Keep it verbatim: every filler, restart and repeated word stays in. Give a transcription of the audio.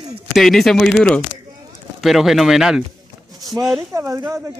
Te viniste muy duro, pero fenomenal. Marica, las ganas de